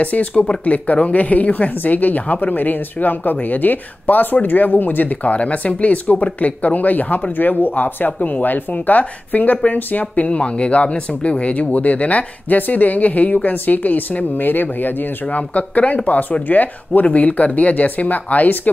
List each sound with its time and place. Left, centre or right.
0.0 s speech: left